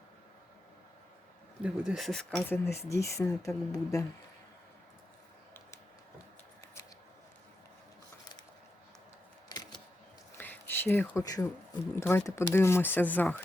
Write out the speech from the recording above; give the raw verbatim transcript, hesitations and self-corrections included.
Де буде все сказане, здійснено, так буде. Ще я хочу, давайте подивимося захист.